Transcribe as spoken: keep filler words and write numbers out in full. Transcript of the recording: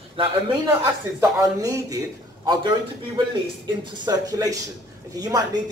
Now, amino acids that are needed are going to be released into circulation. Okay, you might need